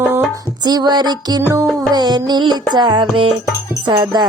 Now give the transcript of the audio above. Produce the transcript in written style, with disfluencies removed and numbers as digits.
చివరికి నువ్వే నిలిచావే సదా.